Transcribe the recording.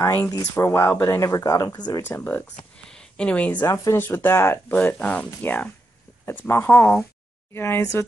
Eyeing these for a while, but I never got them because they were 10 bucks. Anyways, I'm finished with that, but yeah, that's my haul. You guys, what's